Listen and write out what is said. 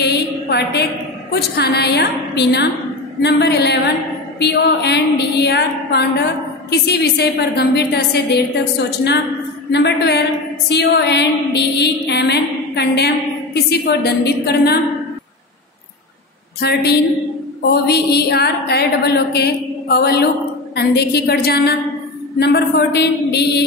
Partake, कुछ खाना या पीना। Number 11 PONDER ponder, किसी विषय पर गंभीरता से देर तक सोचना। Number 12 CONDEMN condemn, किसी को दंडित करना। 13 OVERLOOK overlook, अनदेखी कर जाना। Number 14 DE।